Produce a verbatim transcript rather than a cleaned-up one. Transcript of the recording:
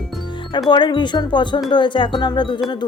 আর বরের ভীষণ পছন্দ হয়েছে। এখন আমরা দুজনে।